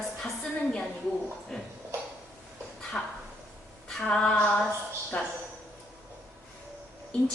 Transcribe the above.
다 쓰는 게 아니고 다 그러니까.